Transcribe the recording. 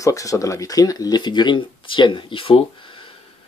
Fois que ce soit dans la vitrine, les figurines tiennent. Il faut